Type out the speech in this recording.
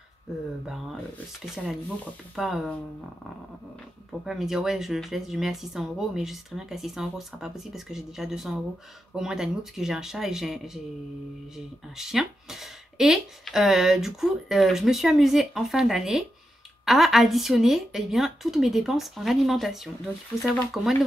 Ben, spécial animaux, quoi, pour pas me dire ouais, je mets à 600 euros, mais je sais très bien qu'à 600 euros ce sera pas possible parce que j'ai déjà 200 euros au moins d'animaux, parce que j'ai un chat et j'ai un chien. Et du coup, je me suis amusée en fin d'année à additionner, eh bien, toutes mes dépenses en alimentation. Donc il faut savoir qu'au mois de